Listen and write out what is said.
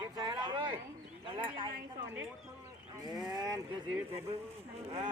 เก็บใส่เราเลยนั่นแหละ แม่นเสียชีวิตใส่บึ้ง